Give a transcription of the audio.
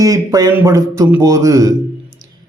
பயன்படுத்தும் போது.